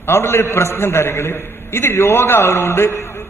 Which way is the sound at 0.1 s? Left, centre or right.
Left.